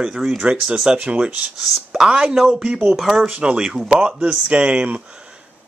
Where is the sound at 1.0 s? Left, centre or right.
Right.